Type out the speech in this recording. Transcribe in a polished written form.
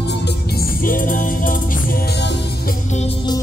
Quisiera y no quisiera.